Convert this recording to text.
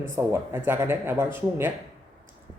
โสดอาจารย์ก็แนะนำว่าช่วงเนี้ย